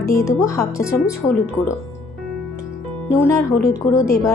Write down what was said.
দিয়ে দেবো হাফ চা চামচ হলুদ গুঁড়ো। নুন আর হলুদ গুঁড়ো দেবার।